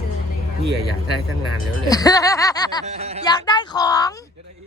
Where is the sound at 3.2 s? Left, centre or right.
Centre.